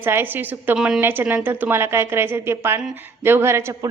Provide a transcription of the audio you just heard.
आहे. श्रीसुक्त म्हणण्याच्या नंतर तुम्हाला काय करायचं आहे, ते पान देवघराच्या पुढे.